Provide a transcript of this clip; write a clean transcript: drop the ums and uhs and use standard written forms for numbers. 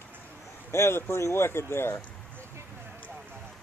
Yeah, they're pretty wicked there.